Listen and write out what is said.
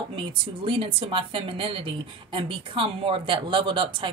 Me to lean into my femininity and become more of that leveled up type.